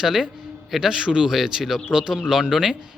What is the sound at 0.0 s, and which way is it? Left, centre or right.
A man's voice, centre.